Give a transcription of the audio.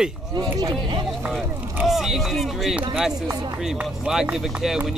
Alright. Seeing is dream, nice and supreme. Why give a care when